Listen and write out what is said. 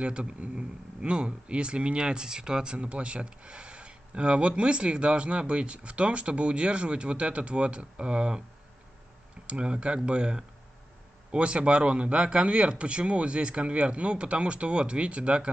Это, ну, если меняется ситуация на площадке. Вот мысль их должна быть в том, чтобы удерживать вот этот вот как бы ось обороны, да. Конверт, почему вот здесь конверт? Ну, потому что вот, видите, да,